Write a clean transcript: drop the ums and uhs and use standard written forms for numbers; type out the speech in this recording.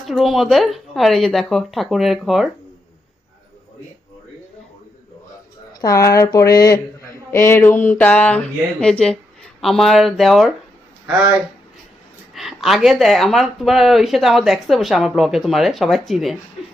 Room ওদের। আর এই যে দেখো ঠাকুরের ঘর। তারপরে এই রুমটা, এই যে আমার দেওর। হাই। আগে আমার তোমার ওই সাথে আমার দেখছে বসে আমার ব্লগে, তোমারে সবাই চিনে।